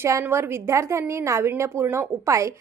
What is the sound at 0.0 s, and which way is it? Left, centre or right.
A woman's voice, right.